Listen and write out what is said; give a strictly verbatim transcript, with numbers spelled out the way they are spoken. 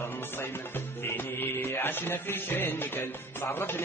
الصيم ديني عشنا في شنكل صرفنا.